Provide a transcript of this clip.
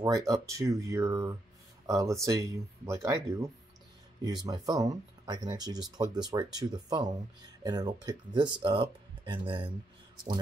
Right up to your, let's say, like I do, use my phone. I can actually just plug this right to the phone and it'll pick this up, and then